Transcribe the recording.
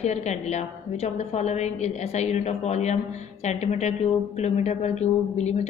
Candela. Which of the following is SI unit of volume? Centimeter cube, kilometer per cube, millimeter.